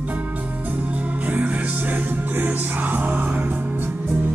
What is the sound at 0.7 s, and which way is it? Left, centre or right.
Music, right.